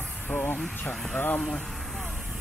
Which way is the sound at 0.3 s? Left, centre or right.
Left.